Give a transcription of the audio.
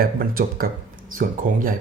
บรรจบกับส่วนโค้งใหญ่